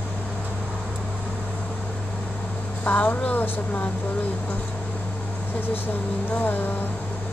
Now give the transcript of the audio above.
飽咯，食慢咗咯，而家。隻隻上面都係啊。